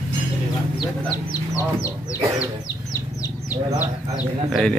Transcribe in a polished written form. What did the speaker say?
Ini.